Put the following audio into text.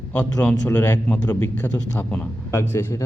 অত্র অঞ্চলের একমাত্র বিখ্যাত স্থাপনা লাগছে সেটা।